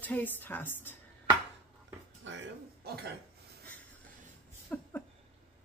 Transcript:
Taste test. I am? Okay.